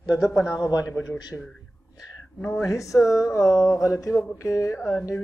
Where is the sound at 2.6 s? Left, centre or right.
Left.